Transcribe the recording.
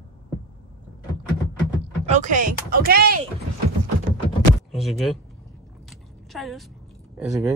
Okay. Okay. Is it good? Try this. Is it good?